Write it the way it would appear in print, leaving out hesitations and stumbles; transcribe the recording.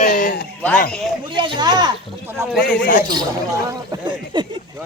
வாடி. முடியாதுடா.